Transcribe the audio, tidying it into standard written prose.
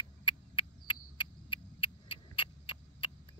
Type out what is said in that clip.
(no speech)